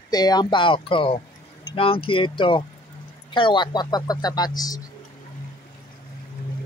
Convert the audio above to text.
Te ambauko. Nangkito. Karawak.